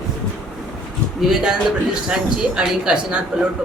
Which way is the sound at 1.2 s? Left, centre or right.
Centre.